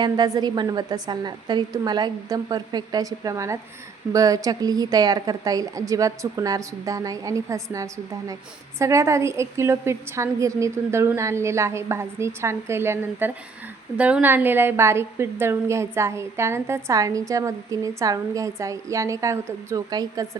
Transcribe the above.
पहिल्यांदा जरी बनवत असाल ना तरी तुम्हाला एकदम परफेक्ट अशी प्रमाणात चकली ही तयार करता येईल, अजिबात चुकणारसुद्धा नाही आणि फसणारसुद्धा नाही. सगळ्यात आधी 1 किलो पीठ छान गिरणीतून दळून आणलेलं आहे. भाजणी छान केल्यानंतर दळून आणलेलं आहे. बारीक पीठ दळून घ्यायचं आहे. त्यानंतर चाळणीच्या मदतीने चाळून घ्यायचं आहे. याने काय होतं, जो काही कचरा